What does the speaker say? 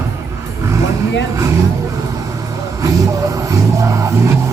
วนเวียน